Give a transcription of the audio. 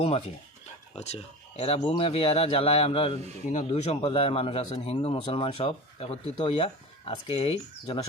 ভূমাফিয়া। আচ্ছা। এরা ভূমাফিয়ারা জ্বালায় আমরা দুই সম্প্রদায়ের মানুষ আছেন, হিন্দু মুসলমান সব একত্রিত হইয়া আজকে এই।